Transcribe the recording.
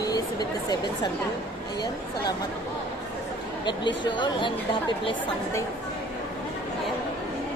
77 Sandro. Ayan, salamat. God bless you all and happy blessed Sunday. Ayan.